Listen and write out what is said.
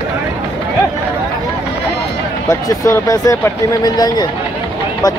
2500 रुपये से पट्टी में मिल जाएंगे।